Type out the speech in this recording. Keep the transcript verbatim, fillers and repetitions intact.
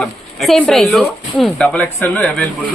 Same price. Double X L available.